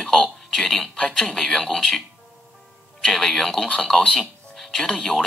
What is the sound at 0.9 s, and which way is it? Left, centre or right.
Speech, centre.